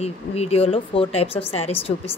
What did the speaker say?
వీడియోలో 4 types of saris చూపిస్తాను.